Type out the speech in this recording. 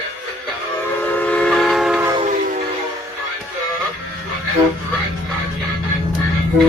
(no speech)